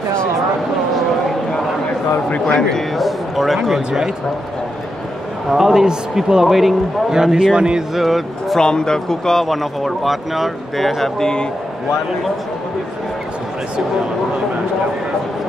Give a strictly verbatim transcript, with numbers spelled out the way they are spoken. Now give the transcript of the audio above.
Oracle Frequentis, Oracle, Hundreds, right? All these people are waiting around here. Yeah, this one is uh, from the KUKA, one of our partner. They have the wireless. Sub presiune la toată lumea.